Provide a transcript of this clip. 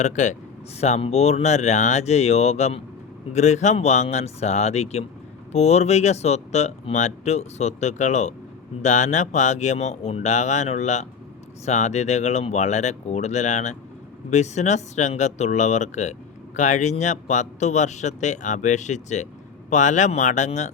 ഇവർക്ക് സമ്പൂർണ്ണ രാജയോഗം, ഗൃഹം വാങ്ങാൻ സാധിക്കും. പൂർവിക സ്വത്ത്, മറ്റു സ്വത്തുക്കളോ ധനഭാഗ്യമോ ഉണ്ടാകാനുള്ള സാധ്യതകളും വളരെ കൂടുതലാണ്. ബിസിനസ് രംഗത്തുള്ളവർക്ക് കഴിഞ്ഞ 10 വർഷത്തെ അപേക്ഷിച്ച് പല മടങ്ങ്.